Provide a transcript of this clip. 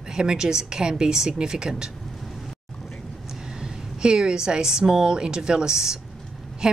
Hemorrhages can be significant. Here is a small intervillous